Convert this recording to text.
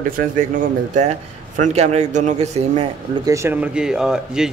Difference देखने को मिलता है। फ्रंट कैमरे दोनों के सेम है। लोकेशन मतलब कि ये।